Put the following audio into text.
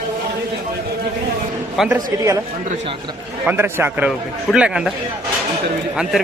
1500 किती गेला? 1511. 1511 रुपये. कुठला आहे कांदा? आंतर.